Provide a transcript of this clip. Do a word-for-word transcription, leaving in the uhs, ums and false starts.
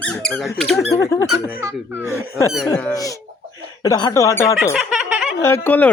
এটা হাঁটো হাঁটো হাঁটো, কোলে।